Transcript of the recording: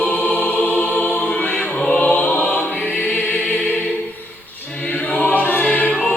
Чи